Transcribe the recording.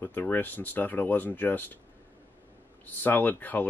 with the wrists and stuff, and it wasn't just solid color.